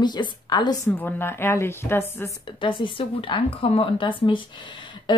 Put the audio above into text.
Mich ist alles ein Wunder, ehrlich, dass ich so gut ankomme und dass mich